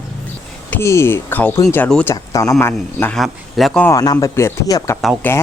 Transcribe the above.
ที่เขาเพิ่งจะรู้จักเตาน้ำมันนะครับ แล้วก็นำไปเปรียบเทียบกับเตาแก๊ส